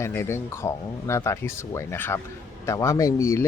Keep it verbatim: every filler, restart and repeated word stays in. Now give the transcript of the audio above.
ในเรื่องของหน้าตาที่สวยนะครับ แต่ว่ามันมีเรื่อง